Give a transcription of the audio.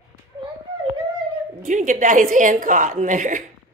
You didn't get Daddy's hand caught in there.